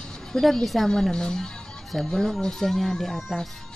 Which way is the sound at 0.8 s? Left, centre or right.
Centre.